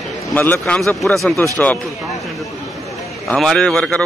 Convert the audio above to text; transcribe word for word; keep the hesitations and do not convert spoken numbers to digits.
मतलब काम से पूरा संतुष्ट हो आप? काम से हंड्रेड परसेंट। हमारे वर्करों।